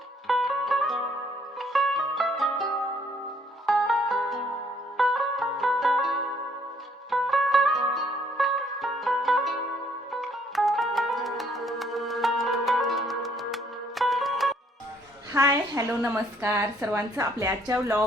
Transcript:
हाय, hello, नमस्कार सर्वांचं आपल्या आजच्या व्लॉग.